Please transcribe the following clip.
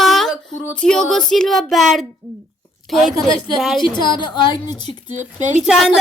Silva, Thiago Silva, Pedri. Arkadaşlar iki tane aynı çıktı. Belki Bir tane.